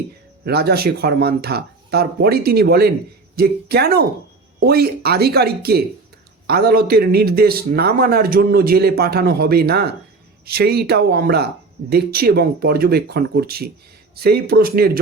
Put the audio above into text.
রাজাশেখর মান্থা। তারপরই তিনি বলেন যে কেন ওই আধিকারিককে আদালতের নির্দেশ না মানার জন্য জেলে পাঠানো হবে না, সেইটাও আমরা দেখছি এবং পর্যবেক্ষণ করছি। সেই প্রশ্নের।